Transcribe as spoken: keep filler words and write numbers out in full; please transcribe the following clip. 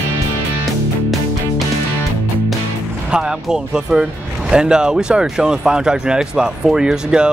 Hi, I'm Colton Clifford, and uh, we started showing with Final Drive Genetics about four years ago.